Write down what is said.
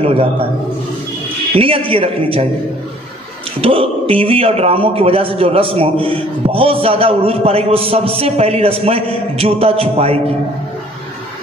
हो जाता है। नीयत ये रखनी चाहिए। तो टीवी और ड्रामों की वजह से जो रस्म बहुत ज़्यादा उरूज पर है, वो सबसे पहली रस्म है जूता छुपाई की।